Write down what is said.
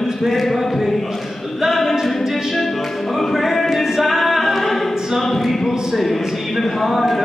Newspaper page, a loving tradition of a grand design. Some people say it's even harder.